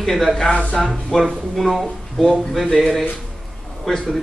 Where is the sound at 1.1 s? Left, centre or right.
Left.